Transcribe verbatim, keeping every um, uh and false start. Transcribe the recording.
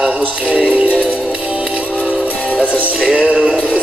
I was thinking as I stared.